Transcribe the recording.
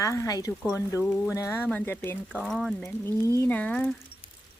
ให้ทุกคนดูนะ มันจะเป็นก้อนแบบนี้นะ